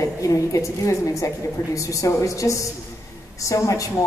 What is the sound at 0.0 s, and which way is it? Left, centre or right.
A woman's voice, left.